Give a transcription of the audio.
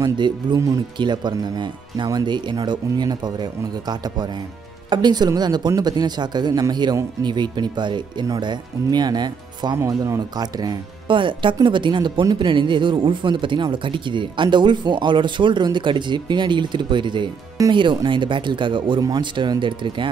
வந்து ப்ளூ மூனுக்கு கீழே பிறந்தவன், நான் வந்து என்னோட உண்மையான பவரை உனக்கு காட்ட போகிறேன் அப்படின்னு சொல்லும்போது அந்த பொண்ணு பார்த்தீங்கன்னா ஷாக்காக நம்ம ஹீரோவும் நீ வெயிட் பண்ணிப்பாரு, என்னோட உண்மையான ஃபார்மை வந்து நான் உனக்கு காட்டுறேன். இப்போ டக்குன்னு பார்த்தீங்கன்னா அந்த பொண்ணு பின்னாடி இருந்து ஏதோ ஒரு உல்ஃப் வந்து பார்த்தீங்கன்னா அவளை கடிக்குது. அந்த உல்ஃபும் அவளோட ஷோல்டர் வந்து கடிச்சு பின்னாடி இழுத்துட்டு போயிடுது. நம்ம ஹீரோ நான் இந்த பேட்டிலுக்காக ஒரு மான்ஸ்டர் வந்து எடுத்திருக்கேன்.